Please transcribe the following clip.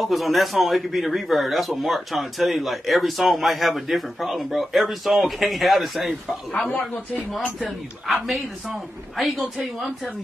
Vocals on that song, it could be the reverb. That's what Mark trying to tell you. Like, every song might have a different problem, bro. Every song can't have the same problem. How Mark gonna tell you what I'm telling you? I made the song. How you gonna tell you what I'm telling you?